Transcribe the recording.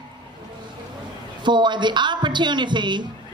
For the opportunity.